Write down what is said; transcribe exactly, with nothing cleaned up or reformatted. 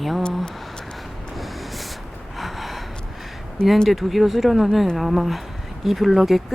니넨데 독일어 수련원은 아마 이 블럭의 끝.